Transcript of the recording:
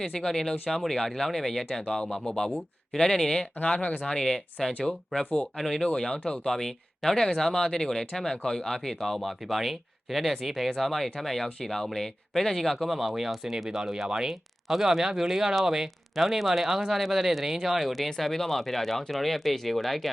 ဈေးကွက်တင်လှုပ်ရှားမှုတွေကဒီလောက်နဲ့ပဲရပ်တန့်သွားဦးမှာမဟုတ်ပါဘူး။ United အနေနဲ့အငှားထွက်ကစားနေတဲ့ Sancho, Rashford, Antony တို့ကိုရောင်းထုတ်သွားပြီးနောက်ထပ်ကစားသမားအသစ်တွေကိုလည်းထပ်မံခေါ်ယူအားဖြည့်သွားဦးမှာဖြစ်ပါတယ်။ United ဆီဘယ်ကစားသမားတွေထပ်မံရောက်ရှိလာဦးမလဲပရိသတ်ကြီးက comment မှာဝင်ရောက်ဆွေးနွေးပေးသွားလို့ရပါတယ်။ဟုတ်ကဲ့ပါဗျာ၊ဗီဒီယိုလေးကတော့ပါပဲ။နောက်နေ့မှာလည်းအားကစားနဲ့ပတ်သက်တဲ့သတင်းကြောင်းတွေကိုတင်ဆက်ပေးသွားမှာဖြစ်တာကြောင့်ကျွန်တော်တို့ရဲ့ page လေးကို like